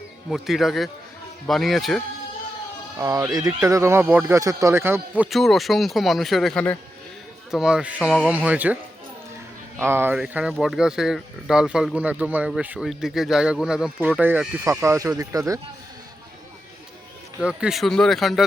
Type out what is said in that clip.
মূর্তিটাকে বানিয়েছে। আর এদিকটাতে তোমার বট গাছের তলে এখানে প্রচুর অসংখ্য মানুষের এখানে তোমার সমাগম হয়েছে। আর এখানে বটগাছের ডাল ফালগুলো একদম মানে বেশ ওই দিকে জায়গাগুলো একদম পুরোটাই আর কি ফাঁকা আছে ওই দিকটাতে। তো কি সুন্দর এখানটা।